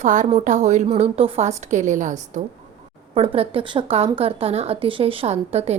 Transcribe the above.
फार मोठा होईल म्हणून तो फास्ट केलेला असतो, पण प्रत्यक्ष काम करताना अतिशय शांततेने.